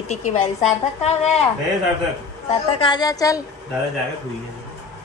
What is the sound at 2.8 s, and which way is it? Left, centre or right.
Speech, centre.